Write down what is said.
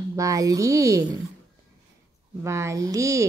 Balin. Balin.